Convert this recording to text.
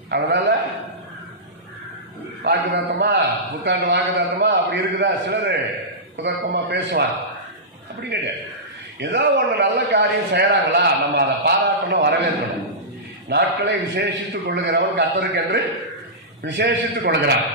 அதனால வாக்குத்தத்தமா, புத்தாண்டு வாக்குத்தத்தமா அப்படி இருக்குதா? சிலர் குதர்க்கமா பேசுவாங்க. அப்படி கிடையாது. ஏதோ ஒன்று நல்ல காரியம் செய்யறாங்களா, நம்ம அதை பாராட்டணும், வரவேற்கணும். நாட்களை விசேஷித்துக் கொள்ளுகிறவன் கர்த்தருக்கென்று விசேஷித்துக் கொள்கிறான்.